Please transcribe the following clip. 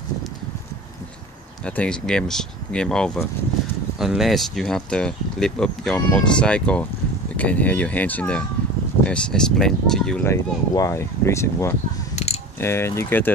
I think it's game over. Unless you have to lift up your motorcycle, you can have your hands in there. I'll explain to you later why, reason why. And you get the